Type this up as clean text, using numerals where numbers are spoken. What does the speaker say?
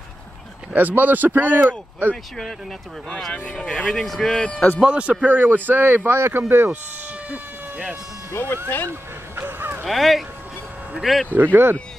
As Mother Superior... Oh, let me make sure I didn't have to reverse anything. Okay, everything's good. As Mother Superior would say, Vaya con Deus. Yes. Go with 10. All right. We're good. You're good.